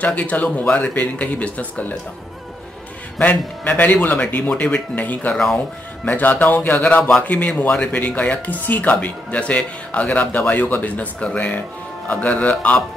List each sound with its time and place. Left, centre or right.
0.0 s speech: centre
3.2 s speech: centre
5.3 s speech: centre
6.0 s speech: left